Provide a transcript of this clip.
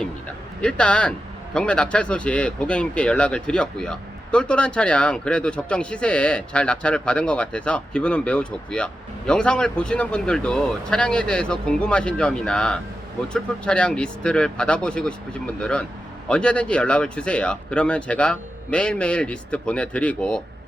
입니다. 일단 경매 낙찰 소식 고객님께 연락을 드렸고요. 똘똘한 차량 그래도 적정 시세에 잘 낙찰을 받은 것 같아서 기분은 매우 좋고요. 영상을 보시는 분들도 차량에 대해서 궁금하신 점이나 뭐 출품 차량 리스트를 받아보시고 싶으신 분들은 언제든지 연락을 주세요. 그러면 제가 매일매일 리스트 보내드리고,